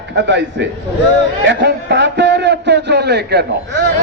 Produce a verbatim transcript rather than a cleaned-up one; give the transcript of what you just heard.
খেদাইছে, এখন তাদের এত জ্বলে কেন?